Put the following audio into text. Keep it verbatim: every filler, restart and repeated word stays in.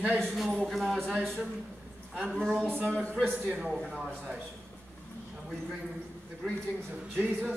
Educational organisation, and we're also a Christian organisation. And we bring the greetings of Jesus.